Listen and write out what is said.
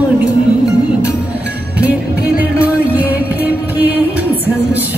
里，片片的落叶，片片层雪。